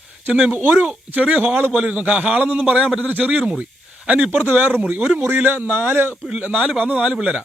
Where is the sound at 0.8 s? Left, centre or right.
Right.